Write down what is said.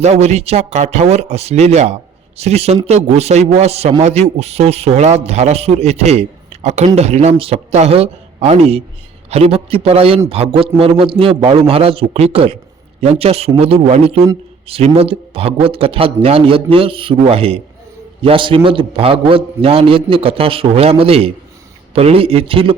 गोदावरीच्या काठावर असलेल्या श्री संत गोसाईबुवा समाधी उत्सव सोहळा धारासूर येथे अखंड हरिनाम सप्ताह आणि हरिभक्तीपरायण भागवत मर्मज्ञ बाळू महाराज उखळीकर यांच्या सुमधुर वाणीतून श्रीमद भागवत कथा ज्ञानयज्ञ सुरू आहे. या श्रीमद भागवत ज्ञानयज्ञ कथा सोहळ्यामध्ये परळी येथील.